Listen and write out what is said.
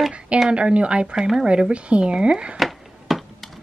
And our new eye primer right over here.